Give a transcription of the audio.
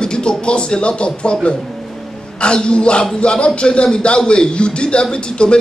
Begin to cause a lot of problem, and you are not trained them in that way. You did everything to make.